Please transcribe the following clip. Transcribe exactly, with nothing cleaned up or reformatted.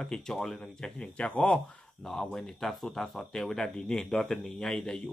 เกจอเลยนะจะที่หนึ่งจ้าก็เนาะเอาไว้ในตาสุตาสอเตวดาดีนี่ดอตนี่ใหญ่ได้อยู่